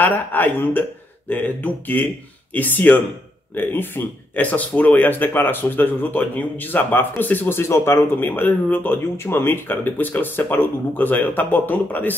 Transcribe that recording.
Ainda, né, do que esse ano. Né? Enfim, essas foram aí as declarações da Jojo Todynho, o desabafo. Não sei se vocês notaram também, mas a Jojo Todynho ultimamente, cara, depois que ela se separou do Lucas aí, ela tá botando pra descer.